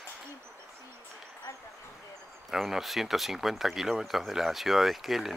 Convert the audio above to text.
A unos 150 kilómetros de la ciudad de Esquel, en